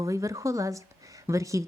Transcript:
Верхолаз. Верхівки.